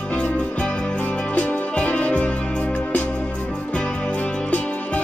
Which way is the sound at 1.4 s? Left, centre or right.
Left.